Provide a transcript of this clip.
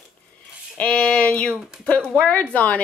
And you put words on